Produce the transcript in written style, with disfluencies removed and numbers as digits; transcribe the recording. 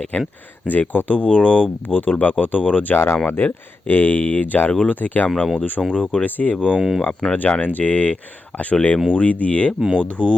দেখেন যে কত বড় বোতল বা কত বড় জার আমাদের, এই জারগুলো থেকে আমরা মধু সংগ্রহ করেছি। এবং আপনারা জানেন যে আসলে মুড়ি দিয়ে মধু।